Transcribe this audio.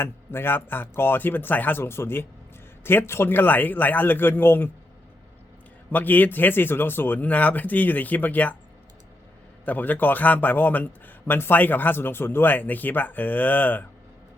นะครับ อ่ะกอที่เป็นใส่ 5060นี้ test ชนกันหลายหลายอันเหลือเกินงง เมื่อกี้ test 4060 นะครับ ที่อยู่ในคลิปเมื่อกี้ แต่ผมจะกอข้ามไปเพราะว่ามัน fight กับ 5060 ด้วยในคลิปอะเออ